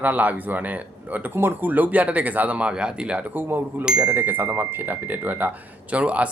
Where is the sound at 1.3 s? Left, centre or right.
Right.